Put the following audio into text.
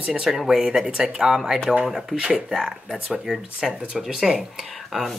In a certain way that it's like, I don't appreciate that. That's what you're saying.